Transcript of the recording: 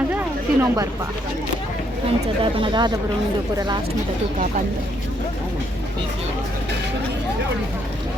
ತಿನ್ನೊಂಬರ್ಪ. ಅಂಚ ದಾಪನ ದಾದ ಪೂರ ಉಂಡು ಪೂರ ಲಾಸ್ಟ್ ಮುಟ್ಟ ತೂಕ ಪಂದ್.